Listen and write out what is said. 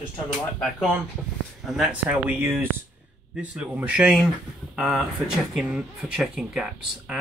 Just turn the light back on, and that's how we use this little machine for checking gaps.